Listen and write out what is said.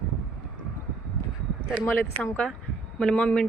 तर मला तर सांगू का, मला मम्मी.